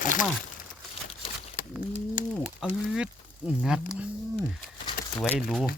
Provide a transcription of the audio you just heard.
ออกมา อู้ อืด งัด สวยหรู